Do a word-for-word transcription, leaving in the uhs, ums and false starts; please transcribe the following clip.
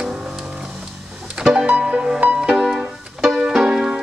(no speech)